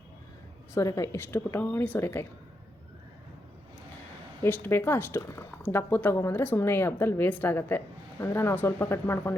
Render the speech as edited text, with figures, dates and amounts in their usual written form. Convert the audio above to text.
ಸೋರೆಕಾಯಿ ಎಷ್ಟು ಪುಟಾಣಿ ಸೋರೆಕಾಯಿ, ಎಷ್ಟು ಬೇಕೋ ಅಷ್ಟು. ದಪ್ಪು ತೊಗೊಂಬಂದರೆ ಸುಮ್ಮನೆ ಈ ಹಬ್ಬದಲ್ಲಿ ವೇಸ್ಟ್ ಆಗುತ್ತೆ. ಅಂದರೆ ನಾವು ಸ್ವಲ್ಪ ಕಟ್ ಮಾಡ್ಕೊಂಡು.